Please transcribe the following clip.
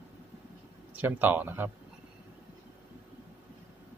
เชื่อมต่อนะครับ